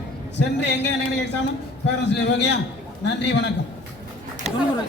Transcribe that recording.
சென்று எங்கே என்ன எக்ஸாம்னு பேரண்ட்ஸ். ஓகேயா? நன்றி, வணக்கம்.